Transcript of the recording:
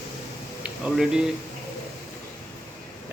Already.